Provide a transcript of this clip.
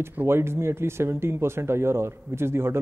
Which provides me at least 17% IRR, which is the hurdle.